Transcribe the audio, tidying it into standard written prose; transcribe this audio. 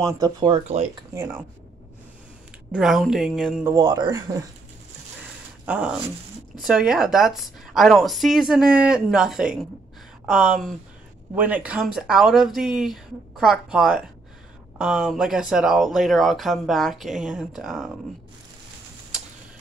Want the pork, like, you know, drowning in the water. So yeah, I don't season it, nothing. When it comes out of the crock pot, like I said, I'll come back and